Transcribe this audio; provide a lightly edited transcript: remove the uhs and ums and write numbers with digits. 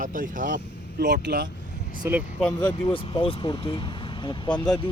आता ह्या प्लॉटला सलग 15 दिवस पाऊस पडतोय आणि 15 दिवस.